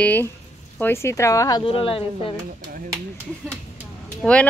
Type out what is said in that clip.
Sí, hoy sí trabaja duro la Grisel. Bueno.